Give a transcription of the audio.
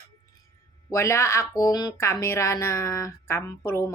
Wala akong camera na Campro.